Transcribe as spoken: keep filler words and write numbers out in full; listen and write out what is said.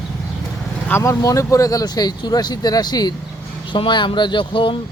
আমার মনে পড়ে গেল সেই চুরাশি তেরাশির সময় আমরা যখন।